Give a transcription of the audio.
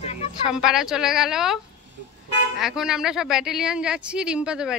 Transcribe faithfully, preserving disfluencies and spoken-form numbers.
সম্পারা চলে গেল, এখন আমরা সব ব্যাটালিয়ন যাচ্ছি রিম্পাদের বাড়ি।